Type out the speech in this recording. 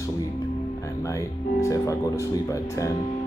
Sleep at night. Say if I go to sleep at 10.